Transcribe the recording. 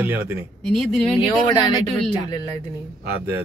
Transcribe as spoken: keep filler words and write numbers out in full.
കല്യാണത്തിന്. ഇനി ഇതിനു വേണ്ടി ഓടാനായിട്ട് പറ്റൂലല്ലോ ഇതിന്. അതെ.